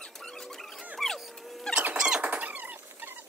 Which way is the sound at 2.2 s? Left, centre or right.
Right.